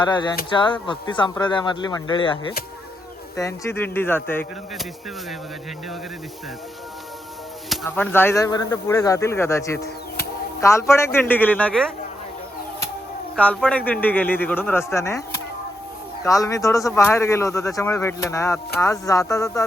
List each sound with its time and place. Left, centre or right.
0.0 s speech: centre
7.7 s speech: centre
13.3 s speech: centre